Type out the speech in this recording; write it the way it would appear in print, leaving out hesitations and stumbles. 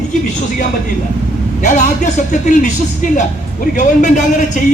എനിക്ക് വിശ്വസിക്കാൻ പറ്റിയില്ല. ഞാൻ ആദ്യ സത്യത്തിൽ വിശ്വസിച്ചില്ല. ഒരു ഗവൺമെന്റ് അങ്ങനെ.